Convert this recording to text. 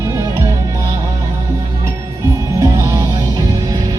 มา